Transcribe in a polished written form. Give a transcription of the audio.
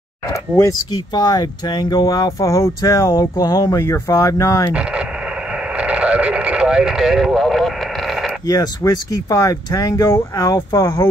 Whiskey 5 Tango Alpha Hotel, Oklahoma, you're 5-9. Whiskey 5 Tango Alpha? Yes, Whiskey 5 Tango Alpha.